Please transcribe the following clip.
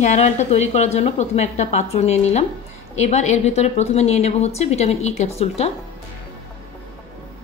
Hair অয়েলটা তৈরি করার জন্য প্রথমে একটা পাত্র নিয়ে নিলাম। এবার এর ভেতরে প্রথমে নিয়ে নেব হচ্ছে ভিটামিন ই ক্যাপসুলটা।